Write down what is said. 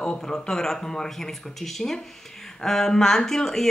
Oprala. To verovatno mora hemijsko čišćenje. Mantil je